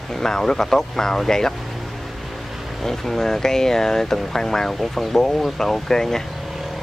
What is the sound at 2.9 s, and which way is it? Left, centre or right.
Speech, centre.